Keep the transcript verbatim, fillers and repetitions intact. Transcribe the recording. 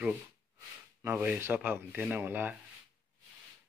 नभए सफा हुन्थेन होला।